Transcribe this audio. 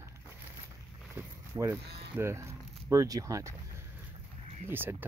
What are the birds you hunt? I think he said.